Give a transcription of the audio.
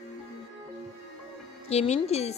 Yemin dizisi.